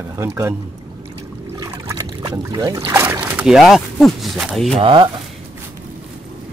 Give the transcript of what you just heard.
Hơn cân. Cân rưỡi. Kìa. Ui giời. Đó.